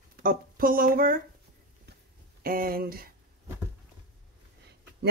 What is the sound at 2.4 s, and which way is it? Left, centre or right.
Speech, right.